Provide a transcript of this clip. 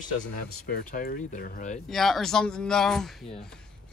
Doesn't have a spare tire either, right? Yeah, or something though. Yeah.